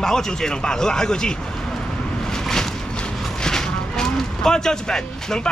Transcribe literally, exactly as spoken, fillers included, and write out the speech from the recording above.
百，我招一个两百，好啊，海龟子。我招一遍两百。